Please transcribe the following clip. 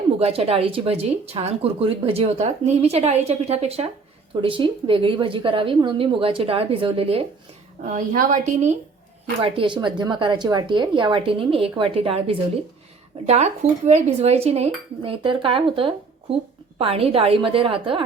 मुगाच्या डाळीची भजी छान कुरकुरीत भजी होतात. नेहमीच्या डाळीच्या पिठापेक्षा थोडीशी वेगळी भजी करावी म्हणून मी मुगाची डाळ भिजवलेली आहे. ह्या वाटीनी, ही वाटी अशी मध्यम आकाराची वाटी आहे, या वाटीने मी एक वाटी डाळ भिजवली. डाळ खूप वेळ भिजवायची नाही, नाहीतर काय होतं, खूप पाणी डाळीमध्ये राहतं.